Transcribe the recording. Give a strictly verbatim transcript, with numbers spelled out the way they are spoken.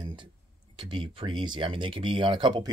it could be pretty easy. I mean, they could be on a couple people.